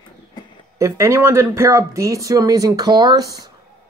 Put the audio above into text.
If anyone didn't pair up these two amazing cars,